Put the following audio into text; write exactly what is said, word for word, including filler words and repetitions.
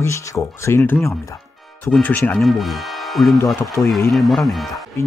시키고 서인을 등용합니다. 수군 출신 안용복이 울릉도와 독도의 왜인을 몰아냅니다.